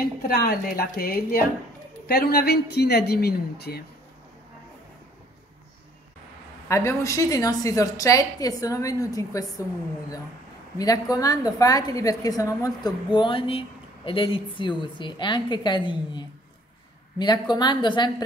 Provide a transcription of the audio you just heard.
Centrale la teglia per una ventina di minuti. Abbiamo uscito i nostri torcetti e sono venuti in questo modo. Mi raccomando, fateli perché sono molto buoni e deliziosi e anche carini. Mi raccomando sempre.